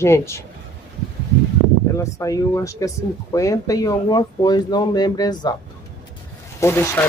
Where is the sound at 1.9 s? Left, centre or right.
Centre.